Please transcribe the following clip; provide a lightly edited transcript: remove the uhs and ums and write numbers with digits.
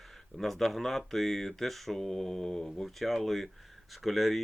Наздогнати те, що вивчали школярі.